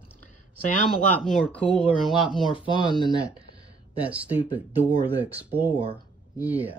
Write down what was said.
See, I'm a lot more cooler and a lot more fun than that stupid Dora the Explorer. Yeah.